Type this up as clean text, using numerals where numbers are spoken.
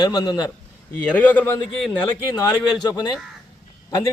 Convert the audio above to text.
మంది ఉన్నారు. ఈ 21 మందికి నెలకి 4,000 చొప్పునే.